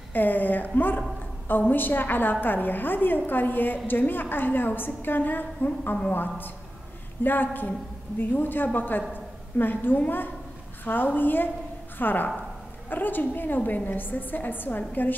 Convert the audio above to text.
مر أو مشى على قرية، هذه القرية جميع أهلها وسكانها هم أموات، لكن بيوتها بقت مهدومة خاوية خراب. الرجل بينه وبين نفسه سأل سؤال، قال.